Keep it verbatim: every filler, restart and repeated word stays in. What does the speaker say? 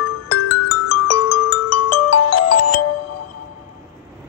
(no speech)